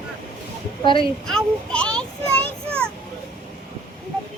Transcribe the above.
പറയ്.